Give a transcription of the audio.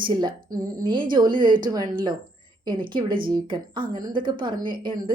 നീ ജോലി ചെയ്തിട്ട് വേണമല്ലോ എനിക്കിവിടെ ജീവിക്കാൻ. അങ്ങനെ എന്തൊക്കെ പറഞ്ഞ് എന്ത്.